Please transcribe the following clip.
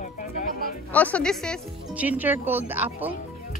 Also, this is ginger gold apple.